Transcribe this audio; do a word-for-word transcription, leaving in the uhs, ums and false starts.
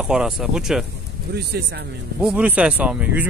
Qorasi. Buchi? Bir yuz sakson ming. Bu bir yuz sakson ming. yuz.